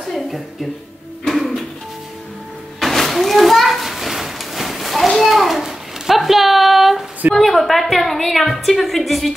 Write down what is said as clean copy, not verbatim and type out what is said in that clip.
Hop là! Premier repas terminé, il est un petit peu plus de 18